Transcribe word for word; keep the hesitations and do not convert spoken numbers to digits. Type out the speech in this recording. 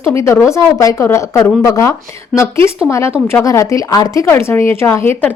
तुम्ही दररोज हा उपाय करून बघा, नक्कीच तुम्हाला तुमच्या घरातील आर्थिक अडचणी ज्या आहेत तर.